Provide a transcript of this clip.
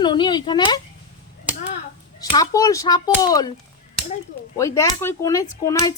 উনি ওইখানে supple supple, ওই দেখ, ওই কোণে কোনায়।